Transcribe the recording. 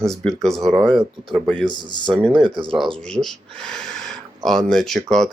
Збірка згорає, то треба її замінити зразу ж, а не чекати.